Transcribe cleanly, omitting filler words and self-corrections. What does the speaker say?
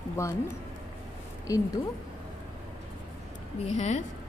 1 into we have.